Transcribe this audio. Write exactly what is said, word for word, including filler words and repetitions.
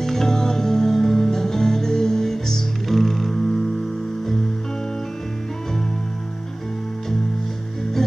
The automatic speed.